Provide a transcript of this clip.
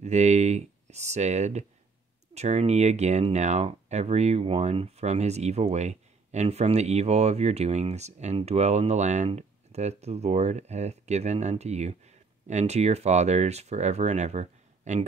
They said, Turn ye again now, every one from his evil way, and from the evil of your doings, and dwell in the land that the Lord hath given unto you, and to your fathers for ever and ever. And